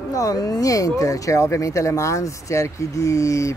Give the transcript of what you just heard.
No, niente, cioè ovviamente Le Mans cerchi di